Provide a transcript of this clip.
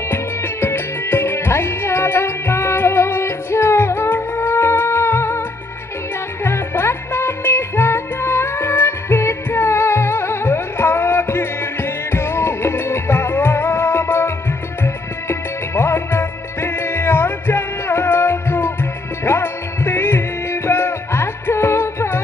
Hanyalah maut yang dapat memisahkan kita. Berakhir hidup tak lama, menanti ajalku kan tiba. Aku.